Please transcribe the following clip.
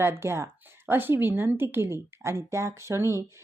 घ्या अशी विनंती केली आणि त्या क्षणी.